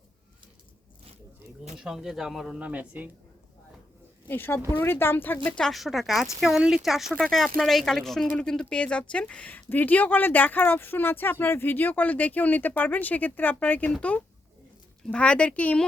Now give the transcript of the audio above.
এগুলোর সঙ্গে জামার ওড়না ম্যাচিং। এই সবগুলোরই দাম থাকবে 400 টাকা। আজকে অনলি 400 টাকায় আপনারা এই কালেকশনগুলো কিন্তু পেয়ে যাচ্ছেন। ভিডিও কলে দেখার অপশন আছে, আপনারা ভিডিও কলে দেখেও নিতে পারবেন। সেক্ষেত্রে আপনারা কিন্তু ভাইয়াদেরকে ইমো।